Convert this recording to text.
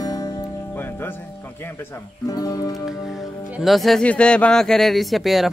Bueno, entonces, ¿con quién empezamos? No sé si ustedes van a querer irse a Piedra.